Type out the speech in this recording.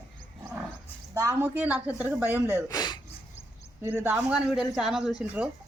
దాముకి నక్షత్రకి భయం లేదు. మీరు దాముగాని వీడియోలు చాలా చూసిండ్రు.